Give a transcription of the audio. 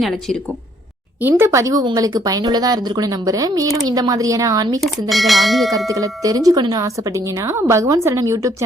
நிலைச்சிருக்கும். இந்த பதிவு உங்களுக்கு பயனுள்ளதா இருந்திருக்கும்னு நம்புறேன். மேலும் இந்த மாதிரியான ஆன்மீக சிந்தனைகள், ஆன்மீக கருத்துக்களை தெரிஞ்சுக்கணும்னு ஆசைப்பட்டீங்கன்னா பகவான் சரணம் யூடியூப்.